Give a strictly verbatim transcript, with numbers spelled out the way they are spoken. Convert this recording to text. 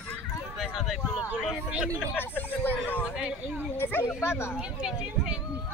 Are they, are they bula bula? Is that your brother?